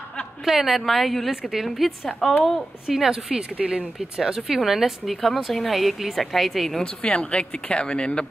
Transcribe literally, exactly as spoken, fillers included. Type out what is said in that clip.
Planen er, at mig og Jule skal dele en pizza, og Sina og Sofie skal dele en pizza. Og Sofie, hun er næsten lige kommet, så hende har I ikke lige sagt hej til endnu. Sofie er en rigtig kær veninde, der.